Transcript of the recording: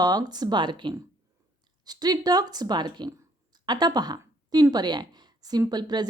Dogs barking, street dogs barking. आता पहा, तीन पर्याय, सिम्पल प्रेझेंट.